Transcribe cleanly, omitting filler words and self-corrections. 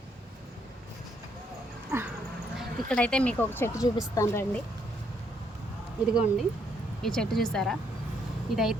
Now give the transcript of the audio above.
ఇక్కడైతే మీకు ఒక చెట్టు చూపిస్తాను రండి. ఇదిగోండి ఈ చెట్టు చూసారా? ఇదైతే.